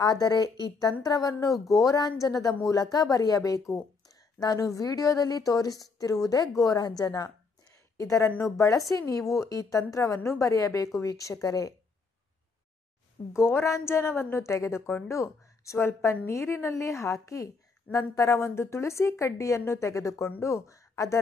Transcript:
ಆದರೆ ಈ ತಂತ್ರವನ್ನು ಗೋರಾಂಜನದ ಮೂಲಕ ಬರೆಯಬೇಕು. ನಾನು ವಿಡಿಯೋದಲ್ಲಿ ತೋರಿಸುತ್ತಿರುವುದೇ ಗೋರಾಂಜನ. ಇದರನ್ನು ಬಳಸಿ ನೀವು ಈ ತಂತ್ರವನ್ನು ಬರೆಯಬೇಕು ವೀಕ್ಷಕರೇ. ಗೋರಾಂಜನವನ್ನು ತೆಗೆದುಕೊಂಡು ಸ್ವಲ್ಪ ನೀರಿನಲ್ಲಿ ಹಾಕಿ ನಂತರ ಒಂದು ತುಳಸಿ ಕಡ್ಡಿಯನ್ನು ತೆಗೆದುಕೊಂಡು ಅದರ